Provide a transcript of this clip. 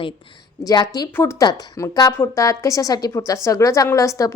नाहीत, ज्या की फुटतात. मग का फुटतात, कशासाठी फुटतात? सगळं चांगलं असतं.